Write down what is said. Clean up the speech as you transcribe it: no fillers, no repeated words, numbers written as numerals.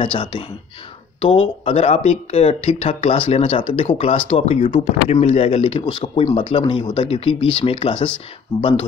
चाहते हैं तो अगर आप एक ठीक ठाक क्लास लेना चाहते हैं, देखो क्लास तो आपको यूट्यूब पर फ्री मिल जाएगा, लेकिन उसका कोई मतलब नहीं होता क्योंकि बीच में क्लासेस बंद हो।